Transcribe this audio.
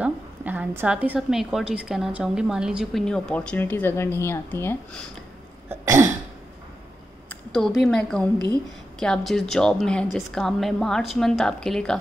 And साथ ही साथ मैं एक और चीज़ कहना चाहूँगी, मान लीजिए कोई न्यू अपॉर्चुनिटीज़ अगर नहीं आती हैं तो भी मैं कहूँगी कि आप जिस जॉब में हैं, जिस काम में, मार्च मंथ आपके लिए काफ़ी।